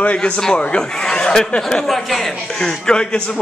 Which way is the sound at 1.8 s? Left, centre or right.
Centre.